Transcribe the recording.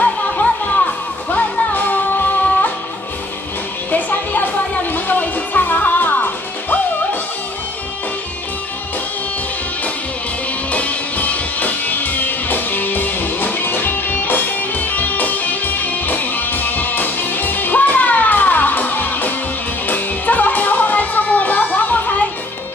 欢啦欢啦！等一下第二段要你们跟我一起唱了哈。欢啦！这首黑红来祝福我们黄木才。